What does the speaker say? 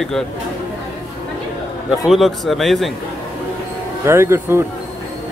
Good. The food looks amazing. Very good food.